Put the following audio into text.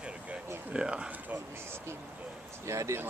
Yeah. Yeah, I didn't.